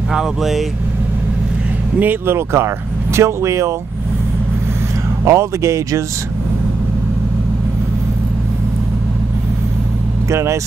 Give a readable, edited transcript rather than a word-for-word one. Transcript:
Probably. Neat little car. Tilt wheel, all the gauges. Got a nice